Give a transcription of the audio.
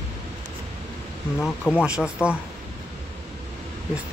Da, cămașa asta este.